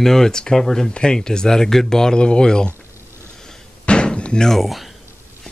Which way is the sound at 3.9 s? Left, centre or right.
Left.